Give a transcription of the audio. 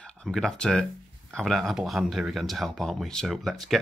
I'm going to have to have an adult hand here again to help, aren't we? So let's get